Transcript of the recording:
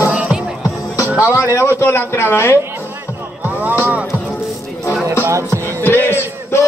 Va, va, le damos toda la entrada, ¿eh? 3, 2.